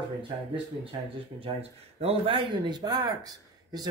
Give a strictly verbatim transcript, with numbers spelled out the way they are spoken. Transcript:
Been changed, this been changed, this been changed. The only value in these bikes is the